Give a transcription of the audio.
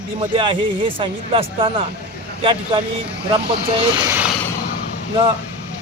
मध्ये आहे हे सांगितलं असताना त्या ठिकाणी ग्रामपंचायतनं.